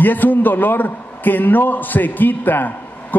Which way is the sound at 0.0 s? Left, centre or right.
Left.